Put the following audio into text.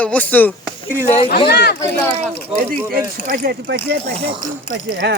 বুঝছু। হ্যাঁ।